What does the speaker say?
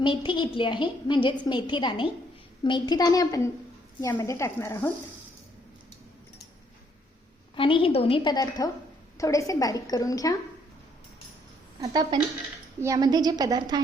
मेथी घेतली आहे, म्हणजेच मेथीदाणे. मेथीदाणे आपण यामध्ये टाकणार आहोत आणि हे दोन्ही पदार्थ थोडेसे बारीक करून घ्या. आता आपण यामध्ये जे पदार्थ